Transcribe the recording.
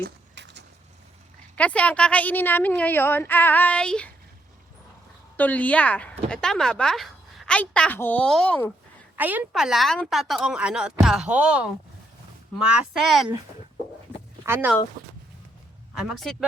Kasi ang kakainin namin ngayon ay tulya. Ay, tama ba? Ay, tahong. Ayun pala ang tatoong ano, tahong. Muscle. Ano? Ay, mag-seatbelt.